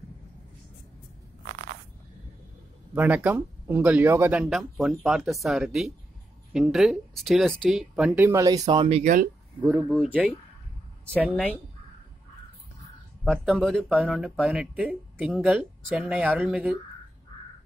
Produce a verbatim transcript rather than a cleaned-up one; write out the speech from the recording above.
வணக்கம். உங்கள் யோகதண்டம் பொன் பார்த்தசாரதி. இன்று ஸ்ரீலஸ்ரீ பன்றிமலை சுவாமிகள் குரு பூஜை, சென்னை பத்தொன்பது பதினொன்று பதினெட்டு திங்கள், சென்னை அருள்மிகு.